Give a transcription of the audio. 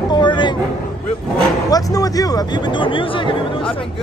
Boarding. What's new with you? Have you been doing music? Have you been doing stuff? I've been good.